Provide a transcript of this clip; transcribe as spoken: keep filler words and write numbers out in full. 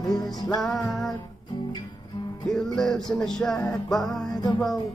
His life. He lives in a shack by the road.